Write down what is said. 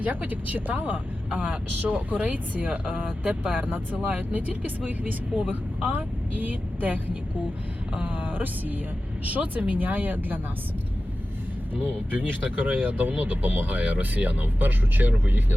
Я котик читала, що корейці тепер надсилають не тільки своїх військових, а і техніку Росії. Що це міняє для нас? Ну, Північна Корея давно допомагає росіянам. В першу чергу їхня